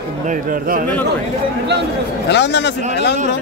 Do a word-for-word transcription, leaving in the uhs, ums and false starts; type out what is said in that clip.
ఎలా ఉందన్న సినిమా? ఎలా ఉంది బ్రో?